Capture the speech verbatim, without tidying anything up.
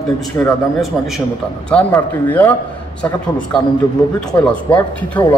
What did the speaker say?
ნებისმიერ ადამიანს მაგის შემოტანა. ძალიან მარტივია, საქართველოს კანონმდებლობით ყველას გვაქვს თითოეულ.